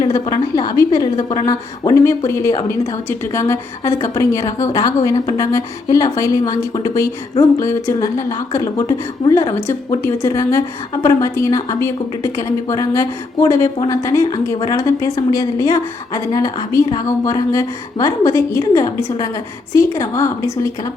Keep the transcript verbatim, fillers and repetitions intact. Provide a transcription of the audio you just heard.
எழுத போகிறானா இல்லை அபி பேர் எழுத போகிறானா, ஒன்றுமே புரியலையே அப்படின்னு தவிச்சிட்டு இருக்காங்க. அதுக்கப்புறம் இங்கே ராகவ் ராகவ் என்ன பண்ணுறாங்க, எல்லா ஃபைலையும் வாங்கி கொண்டு போய் ரூம்குள்ளே வச்சு நல்லா லாக்கரில் போட்டு உள்ளார வச்சு பூட்டி வச்சிடுறாங்க. அப்புறம் பார்த்தீங்கன்னா அபியை கூப்பிட்டுட்டு கிளம்பி போகிறாங்க. கூடவே போனால் தானே அங்கே இவரால் தான் பேச முடியாது இல்லையா, அதனால அபி ராகவும் போகிறாங்க. வரும்போதே இருங்க அப்படி சொல்கிறாங்க. சீக்கிரம் வா அப்படின்னு சொல்லி கிளப்ப.